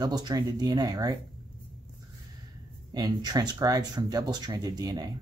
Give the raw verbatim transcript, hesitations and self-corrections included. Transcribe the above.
Double-stranded D N A, right? And transcribes from double-stranded D N A.